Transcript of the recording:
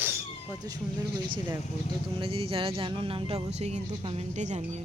কত সুন্দর হয়েছে দেখো। তো তোমরা যদি যারা জানো নামটা অবশ্যই কিন্তু কমেন্টে জানিও।